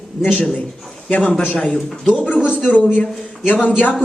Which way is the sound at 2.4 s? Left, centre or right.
Left.